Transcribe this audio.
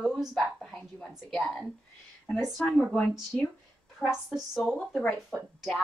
Toes back behind you once again. And this time we're going to press the sole of the right foot down.